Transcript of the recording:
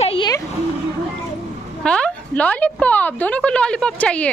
चाहिए? हाँ, लॉलीपॉप, दोनों को लॉलीपॉप चाहिए।